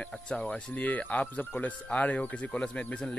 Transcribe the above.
अच्छा होगा। इसलिए आप जब कॉलेज आ रहे हो, किसी कॉलेज में एडमिशन।